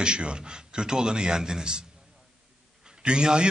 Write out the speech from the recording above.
Yaşıyor. Kötü olanı yendiniz. Dünyayı.